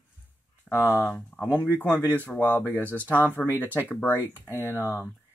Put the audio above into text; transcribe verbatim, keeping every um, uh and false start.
Um, I won't be recording videos for a while because it's time for me to take a break and um.